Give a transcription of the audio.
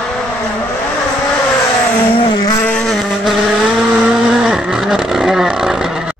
(no speech)